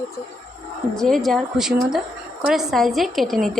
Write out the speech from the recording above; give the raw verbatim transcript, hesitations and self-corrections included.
যে যার খুশি মতো করে সাইজে কেটে নিতে।